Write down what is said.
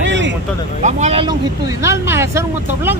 Un montón de Vamos a la longitudinal más a hacer un motoblog.